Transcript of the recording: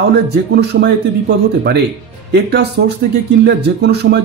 তাহলে যে কোনো সময় এতে বিপদ হতে পারে। একটা সোর্স থেকে কিনলে যে কোনো সময়।